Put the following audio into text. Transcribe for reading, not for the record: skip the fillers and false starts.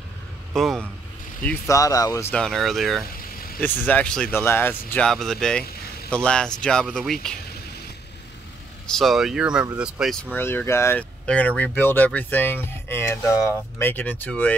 Boom. You thought I was done earlier. This is actually the last job of the day, the last job of the week. So you remember this place from earlier, guys. They're gonna rebuild everything and make it into a